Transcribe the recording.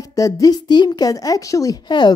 That this team can actually have.